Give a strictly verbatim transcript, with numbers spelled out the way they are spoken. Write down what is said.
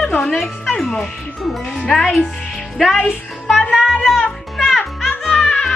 Ano, next time mo. Guys, guys, panalo na ako!